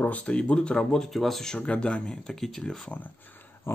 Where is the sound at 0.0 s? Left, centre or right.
Centre.